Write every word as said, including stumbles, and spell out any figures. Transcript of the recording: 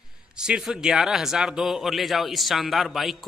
सिर्फ ग्यारह हज़ार दो और ले जाओ इस शानदार बाइक को।